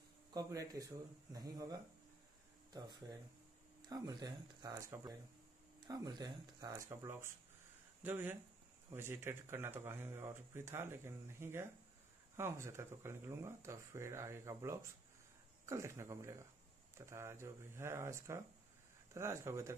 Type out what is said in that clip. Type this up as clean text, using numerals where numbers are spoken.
Copyright issue नहीं होगा। तो फिर हाँ मिलते हैं तथा आज का हाँ मिलते हैं तथा आज का ब्लॉग्स जो भी है विजिटेड करना तो कहीं और भी था लेकिन नहीं गया। हाँ हो सकता है तो कल निकलूंगा, तो फिर आगे का ब्लॉग्स कल देखने को मिलेगा। तथा जो भी है आज का तथा आज का वेदर।